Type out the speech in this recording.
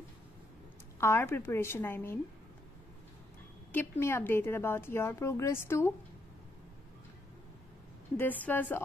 Our preparation, I mean. Keep me updated about your progress too. This was